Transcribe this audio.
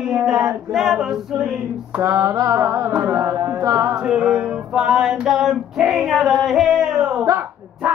That never sleeps. Da, da, da, da, da. To find I'm king of the hill. Da.